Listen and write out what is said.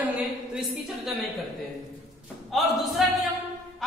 होंगे, तो इसकी चर्चा नहीं करते हैं। और दूसरा नियम।